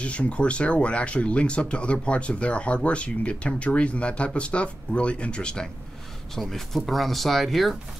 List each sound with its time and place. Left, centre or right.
0.0 s speech: left; by 7.7 s centre